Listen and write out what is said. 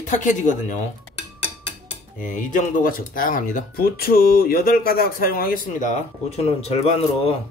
탁해지거든요. 예, 이 정도가 적당합니다. 부추 8가닥 사용하겠습니다. 부추는 절반으로.